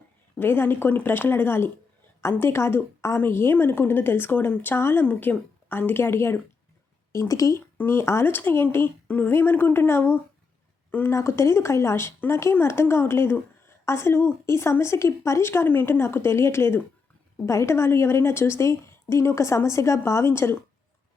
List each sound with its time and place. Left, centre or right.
0.3 s a woman's voice: left
7.1 s a woman's voice: left
7.8 s a woman's voice: left